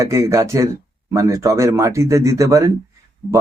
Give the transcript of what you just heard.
গাছের মানে টবের মাটিতে দিতে পারেন।